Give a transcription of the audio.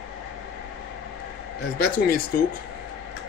Ezt becumiztuk.